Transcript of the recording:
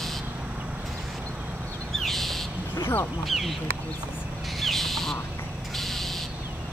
He got Mockingbird was his hawk.